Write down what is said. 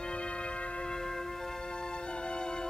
(no speech)